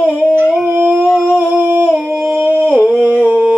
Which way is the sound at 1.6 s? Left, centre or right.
Right.